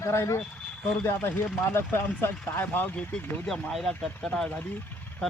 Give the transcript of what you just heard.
करायले करू द्या. आता हे मालक आमचा काय भाव घेते घेऊ द्या, मायला कटकटा झाली.